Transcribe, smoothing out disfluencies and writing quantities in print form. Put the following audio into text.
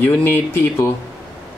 You need people.